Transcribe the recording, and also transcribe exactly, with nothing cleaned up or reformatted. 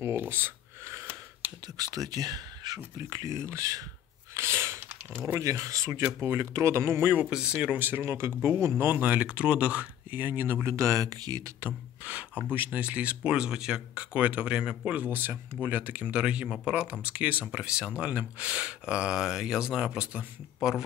Волос. Это, кстати, что приклеилось. Вроде, судя по электродам, ну, мы его позиционируем все равно как БУ, но на электродах я не наблюдаю какие-то там. Обычно, если использовать, я какое-то время пользовался более таким дорогим аппаратом, с кейсом профессиональным. Я знаю, просто пару